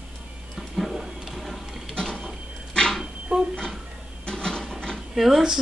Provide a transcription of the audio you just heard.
Boop. Okay, let's